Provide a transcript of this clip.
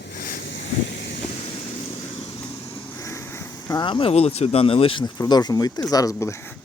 А ми вулицю Данилишиних продовжимо йти. Зараз буде.